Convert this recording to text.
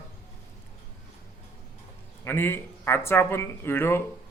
आणि आजचा आपण व्हिडिओ.